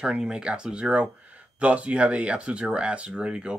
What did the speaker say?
Turn you make Absolute Zero. Thus, you have a Absolute Zero acid ready to go.